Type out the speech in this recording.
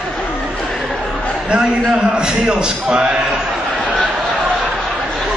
Now you know how it feels. Quiet.